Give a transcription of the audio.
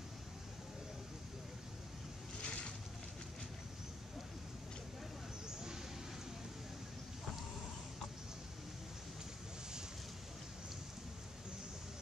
(no speech)